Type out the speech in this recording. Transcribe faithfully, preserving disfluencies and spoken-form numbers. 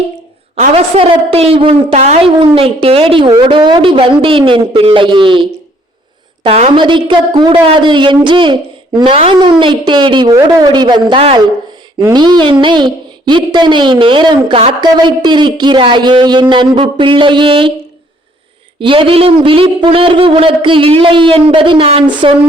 அவசரத்தில் உன் தாய் உன்னை தேடி ஓடோடி வந்தேன் என் பிள்ளையே. தாமதிக்க கூடாது என்று நான் உன்னை தேடி ஓடோடி வந்தால் நீ என்னை இத்தனை நேரம் காக்க வைத்திருக்கிறாயே என் அன்பு பிள்ளையே. எதிலும் விழிப்புணர்வு உனக்கு இல்லை என்பது நான் சொன்ன.